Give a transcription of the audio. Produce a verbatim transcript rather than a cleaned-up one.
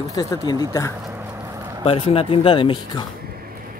Me gusta esta tiendita. Parece una tienda de México.